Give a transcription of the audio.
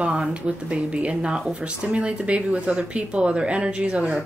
Bond with the baby and not overstimulate the baby with other people, other energies, other